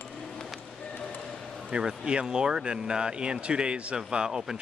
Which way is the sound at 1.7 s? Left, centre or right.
Right.